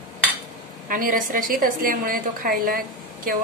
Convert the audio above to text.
आणि रसरशीत असल्यामुळे तो खायला केव्हा.